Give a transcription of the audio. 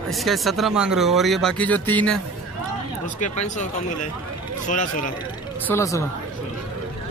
इसके 17 मांग रहे हो और ये बाकी जो 3 है? उसके 500 कम मिले, 16 16। 16 16।